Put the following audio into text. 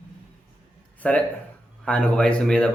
సరే, ఆయనకు వయసు మీద.